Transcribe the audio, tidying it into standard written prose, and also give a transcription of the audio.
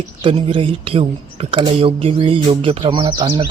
तणविरहित ठेवू, पिकाला योग्य वेळी योग्य प्रमाणात अन्न.